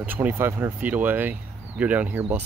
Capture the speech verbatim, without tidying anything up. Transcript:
twenty-five hundred feet away. Go down here, bust.